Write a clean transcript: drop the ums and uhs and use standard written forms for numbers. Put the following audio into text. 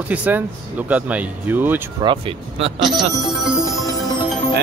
40 cents, look at my huge profit.